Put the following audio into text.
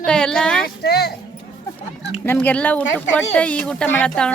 ಎಲ್ಲ ನಮ್ಗೆಲ್ಲ ಊಟ ಕೊಟ್ಟ ಈಗ ಊಟ ಮಾಡತ್ತಾಳ.